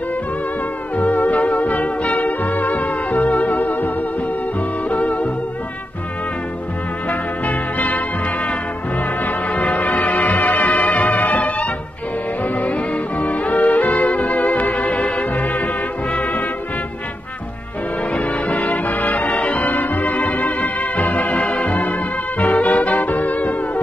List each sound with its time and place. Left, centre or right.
0.9 s music: left
7.1 s music: left
9.5 s music: left
18.1 s music: left